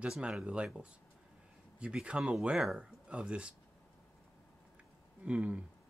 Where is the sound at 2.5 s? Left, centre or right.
Centre.